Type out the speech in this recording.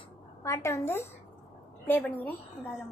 பாட்டை வந்து ப்ளே பண்ணிக்கிறேன். எனக்கு அதில்.